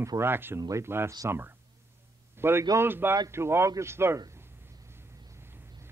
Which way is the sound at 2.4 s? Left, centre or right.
Right.